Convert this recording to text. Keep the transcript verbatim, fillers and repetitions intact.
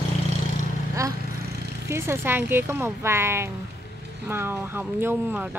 À, phía xa xa kia có màu vàng, màu hồng nhung, màu đỏ.